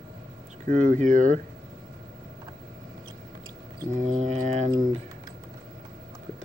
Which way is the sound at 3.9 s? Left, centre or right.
Right.